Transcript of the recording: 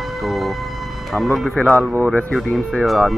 तो हम लोग भी फ़िलहाल वो रेस्क्यू टीम से और आर्मी।